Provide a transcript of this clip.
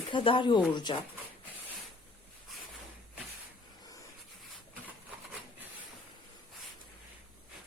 Kadar yoğuracağım.